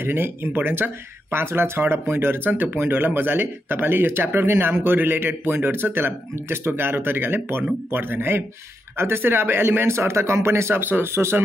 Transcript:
धेरै नै इम्पोर्टेन्ट छ। पाँचवटा छवटा पोइन्टहरू छन्, त्यो पोइन्टहरूलाई मजाले तपाईँले यो च्याप्टरकै नामको रिलेटेड पोइन्टहरू छ, त्यसलाई त्यस्तो गाह्रो तरिकाले पढ्नु पर्दैन है। अब त्यसरी अब एलिमेन्ट्स अर्थात् components of social.